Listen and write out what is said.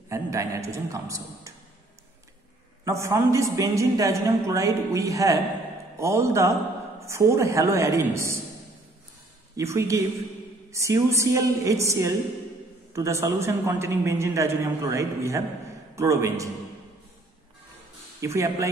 And dinitrogen comes out. Now from this benzene diazonium chloride we have all the four haloarenes. If we give CuCl HCl to the solution containing benzene diazonium chloride, we have chlorobenzene. If we apply